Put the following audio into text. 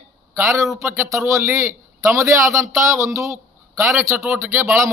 ಕಾರ್ಯರೂಪಕ್ಕೆ ತರುವಲ್ಲಿ ತಮ್ಮದೇ ಆದಂಥ ಒಂದು ಕಾರ್ಯಚಟುವಟಿಕೆ ಭಾಳ.